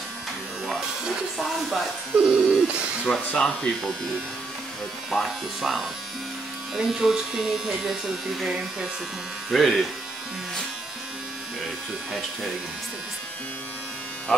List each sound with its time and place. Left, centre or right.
0.7 s music: centre
2.2 s bird: right
3.1 s speech: centre
5.1 s speech: centre
9.5 s speech: centre